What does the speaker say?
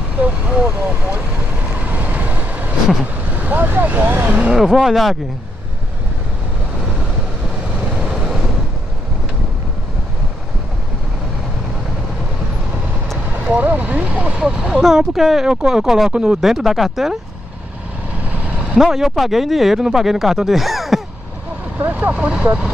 Eu vou não, foi. Quase agora. Eu vou olhar aqui. Agora eu vi como se fosse outro. Não, porque eu coloco no dentro da carteira. Não, e eu paguei em dinheiro, não paguei no cartão de... Três cartões de crédito.